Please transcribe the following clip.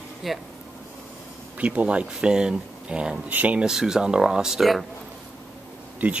Yeah. People like Finn and Sheamus, who's on the roster. Yeah. Did